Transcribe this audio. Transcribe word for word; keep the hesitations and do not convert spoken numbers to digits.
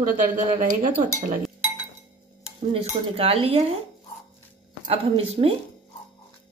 थोड़ा दरदरा रहेगा तो अच्छा लगेगा। हमने इसको निकाल लिया है। अब हम इसमें।